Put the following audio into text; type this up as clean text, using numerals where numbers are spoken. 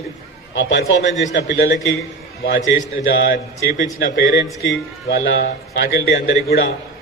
ఆ పర్ఫార్మెన్స్ చేసిన పిల్లలకి, చేపించిన పేరెంట్స్కి, వాళ్ళ ఫ్యాకల్టీ అందరికి కూడా.